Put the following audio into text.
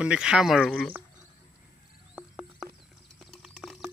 খুন্দি খাম আৰু বোলো।